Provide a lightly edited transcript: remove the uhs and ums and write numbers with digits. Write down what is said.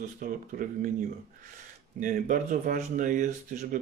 Pozostałe, które wymieniłem. Bardzo ważne jest, żeby